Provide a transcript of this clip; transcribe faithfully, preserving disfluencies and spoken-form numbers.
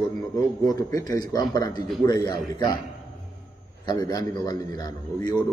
No ɗo goto pet hay ko apprenti jo ɓuura yawde ka kamɓe ɓe andi no wallinira noon. O wi oɗo.